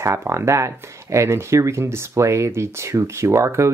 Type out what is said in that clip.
Tap on that, and then here we can display the two QR codes.